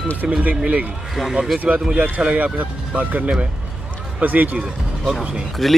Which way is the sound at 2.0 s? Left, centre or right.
Right.